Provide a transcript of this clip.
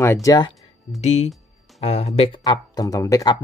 Aja di backup teman-teman, backup.